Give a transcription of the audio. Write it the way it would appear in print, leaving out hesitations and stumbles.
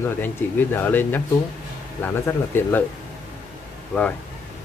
Rồi thì anh chị cứ dở lên nhấc xuống là nó rất là tiện lợi. Rồi.